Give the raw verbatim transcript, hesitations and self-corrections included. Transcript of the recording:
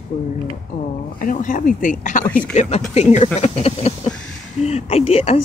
Squirrel. Oh, I don't have anything. Ow, he bit my finger. I did. I was